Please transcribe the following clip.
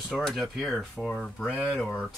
Storage up here for bread or